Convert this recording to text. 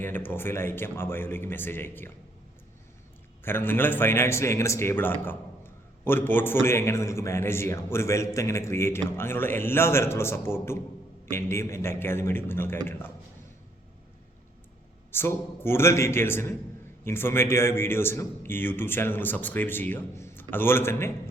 എന്റെ പ്രൊഫൈൽ അയക്കാം, ആ ബയോയിലേക്ക് മെസ്സേജ് അയക്കുക. കാരണം നിങ്ങളെ ഫൈനാൻഷ്യലി എങ്ങനെ സ്റ്റേബിൾ ആക്കാം, ഒരു പോർട്ട്ഫോളിയോ എങ്ങനെ നിങ്ങൾക്ക് മാനേജ് ചെയ്യണം, ഒരു വെൽത്ത് എങ്ങനെ ക്രിയേറ്റ് ചെയ്യണം, അങ്ങനെയുള്ള എല്ലാ തരത്തിലുള്ള സപ്പോർട്ടും എന്റെയും എന്റെ അക്കാദമിയുടെയും നിങ്ങൾക്കായിട്ടുണ്ടാകും. സോ കൂടുതൽ ഡീറ്റെയിൽസിന്, ഇൻഫോർമേറ്റീവായ വീഡിയോസിനും ഈ യൂട്യൂബ് ചാനൽ നിങ്ങൾ സബ്സ്ക്രൈബ് ചെയ്യുക. അതുപോലെ തന്നെ.